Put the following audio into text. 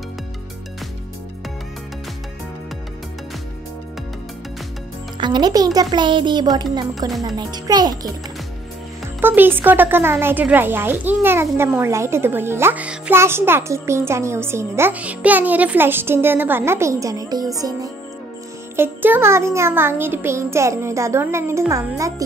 അങ്ങനെ paint apply ചെയ്ത് ഈ ബോട്ടിൽ നമുക്കൊന്ന് നന്നായിട്ട് ഡ്രൈ ആക്കിയെടുക്കാം. അപ്പോൾ ബേസ് കോട്ടൊക്കെ നന്നായിട്ട് ഡ്രൈ ആയി. ഇനി ഞാൻ അതിന്റെ മുകളിലായിട്ട് ഇതുപോലെയുള്ള ഫ്ലാഷിന്റെ ആക്രിലിക് പെയിൻറ്റാണ് യൂസ് ചെയ്യുന്നത്. ഇപ്പോൾ ഞാൻ ഈ ഒരു ഫ്ലഷ് ടിന്റ് എന്ന് പറഞ്ഞ പെയിൻറ്റാണ് കേട്ടോ യൂസ് ചെയ്യുന്നത്. ഏറ്റവും ആദ്യം ഞാൻ വാങ്ങിയൊരു പെയിന്റ് ആയിരുന്നു ഇത്. അതുകൊണ്ട് തന്നെ ഇത് നന്നായി